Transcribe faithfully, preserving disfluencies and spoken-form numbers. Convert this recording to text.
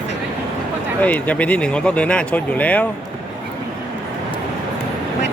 เฮ้ยจะเป็นที่หนึ่งมันต้องเดินหน้าชนอยู่แล้ว ไม่